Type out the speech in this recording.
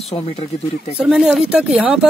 100 metre की दूरी तय? सर मैंने अभी तक यहाँ पर।